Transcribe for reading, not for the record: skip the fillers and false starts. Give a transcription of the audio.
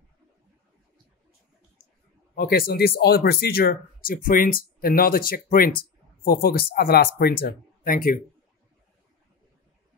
Okay, so this is all the procedure to print the nozzle check print for Fokoos Atlas printer. Thank you.